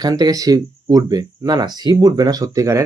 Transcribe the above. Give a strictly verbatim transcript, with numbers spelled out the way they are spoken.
এখান থেকে ছিপ উঠবে। না না, ছিপ উঠবে না সত্যিকারের।